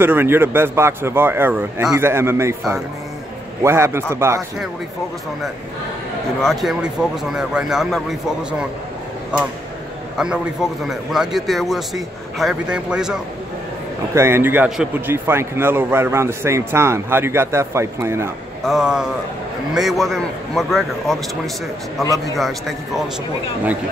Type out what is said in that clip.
Considering you're the best boxer of our era, and he's an MMA fighter. What happens to boxing? I can't really focus on that. You know, I can't really focus on that right now. I'm not really focused on that. When I get there, we'll see how everything plays out. Okay, and you got Triple G fighting Canelo right around the same time. How do you got that fight playing out? Mayweather and McGregor, August 26th. I love you guys. Thank you for all the support. Thank you.